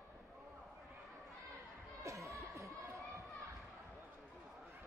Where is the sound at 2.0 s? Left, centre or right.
Right.